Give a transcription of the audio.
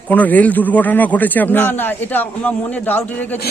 কোনো রেল দুর্ঘটনা ঘটেছে আপনার? না না, এটা আমরা মনে ডাউট রেখেছি।